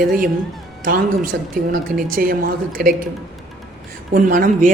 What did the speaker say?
எதையும் தாங்கும் சக்தி உனக்கு நிச்சயமாக கிடைக்கும். உன் மனம்.